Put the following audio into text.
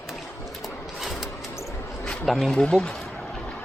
Daming bubog.